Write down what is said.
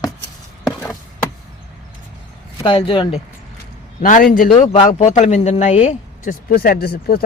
కాయలు చూడండి, నారింజలు బాగా పూతల మీద ఉన్నాయి. చూసి పూసారు, చూసి పూత.